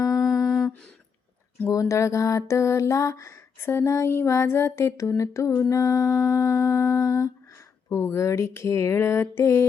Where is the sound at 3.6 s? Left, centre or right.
Left.